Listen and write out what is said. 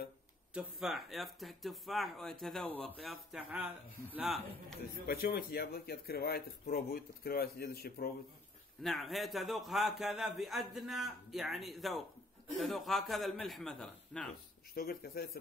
تفاح، يفتح التفاح ويتذوق، يفتح هذا، لا. То есть, почем эти яблоки, открывает их, пробует, открывает следующее, пробует. نعم، هي تذوق هكذا بأدنى يعني ذوق، تذوق هكذا الملح مثلا. نعم. Что, говорит, касается